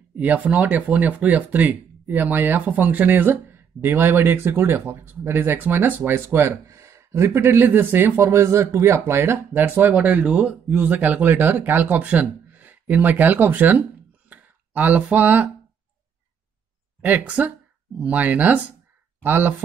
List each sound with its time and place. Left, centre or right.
0.1 s speech: right
6.5 s speech: right
17.0 s speech: right